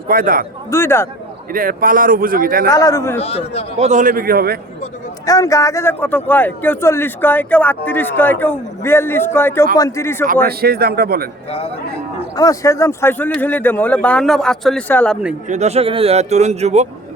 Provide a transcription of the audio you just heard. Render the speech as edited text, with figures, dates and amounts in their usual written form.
কয় দাঁত? দুই দাঁত। এটা পালার উপযোগী, তাই না? কালার উপযুক্ত। কত হলে বিক্রি হবে? এখন গা গেছে কত কয়, কেউ 40 কয়, কেউ 38 কয়, কেউ 42 কয়, কেউ 35ও কয়। আপনার শেষ দামটা বলেন। আমার শেষ দাম 46 হলে দেবো, হলে 52 48 টাকা লাভ নেই। সেই দর্শক, এখানে তরুণ যুবক।